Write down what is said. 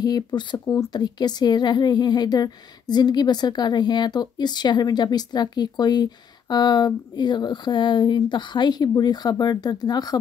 ही पुरसकून तरीके से रह रहे हैं, इधर ज़िंदगी बसर कर रहे हैं। तो इस शहर में जब इस तरह की कोई इंतहाई ही बुरी खबर, दर्दनाक।